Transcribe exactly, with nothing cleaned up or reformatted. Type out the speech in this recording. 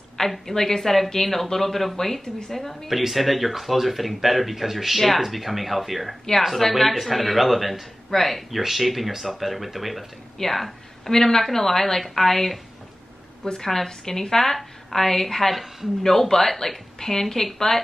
I, like I said, I've gained a little bit of weight. Did we say that? Maybe? But you said that your clothes are fitting better because your shape Yeah. is becoming healthier. Yeah. So, so the weight is kind of irrelevant. Right. You're shaping yourself better with the weightlifting. Yeah. I mean, I'm not gonna lie, like I was kind of skinny fat. I had no butt, like pancake butt.